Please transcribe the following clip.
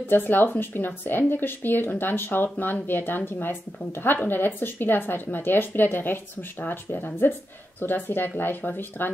Das laufende Spiel noch zu Ende gespielt und dann schaut man, wer dann die meisten Punkte hat. Und der letzte Spieler ist halt immer der Spieler, der rechts zum Startspieler dann sitzt, sodass jeder gleich häufig dran